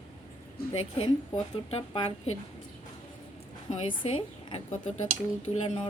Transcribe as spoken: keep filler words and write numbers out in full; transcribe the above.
দেখেন কতটা পারফেক্ট হয়েছে আর কতটা তুলতুলা নরম।